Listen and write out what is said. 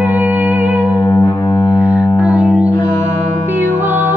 I love you.